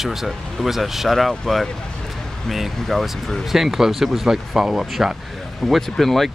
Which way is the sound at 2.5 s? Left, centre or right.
Centre.